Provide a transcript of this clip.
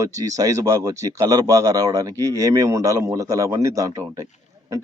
వచ్చి సైజు బాగా వచ్చి కలర్ బాగా రావడానికి ఏమేమి ఉండాలో మూలకాలు అవన్నీ దాంట్లో ఉంటాయి. అంటే.